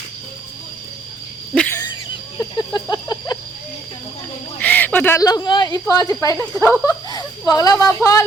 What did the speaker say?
บ่ทันลงเอ้ยอีพ่อจะไปนะเขา บอกแล้วว่าพ่อ